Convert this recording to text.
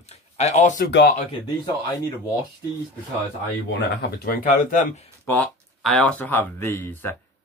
I also got, okay, these are, I need to wash these because I want to have a drink out of them, but I also have these.